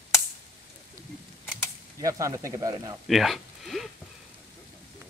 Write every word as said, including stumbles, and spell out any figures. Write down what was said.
You have time to think about it now. Yeah.